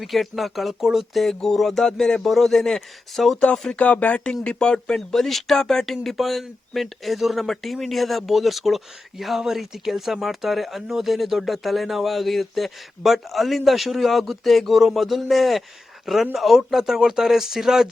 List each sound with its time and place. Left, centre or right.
0.0 s speech: centre
1.3 s speech: centre
3.8 s speech: left
4.4 s speech: left
5.1 s speech: centre